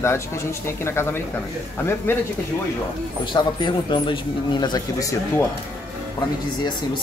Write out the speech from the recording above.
Que a gente tem aqui na Casa Americana. A minha primeira dica de hoje, ó, eu estava perguntando às meninas aqui do setor para me dizer assim,